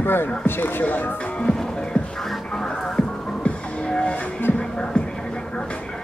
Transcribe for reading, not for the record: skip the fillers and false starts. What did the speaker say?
Byrne shapes your life.